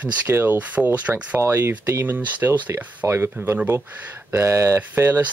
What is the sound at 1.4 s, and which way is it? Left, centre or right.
Speech, right.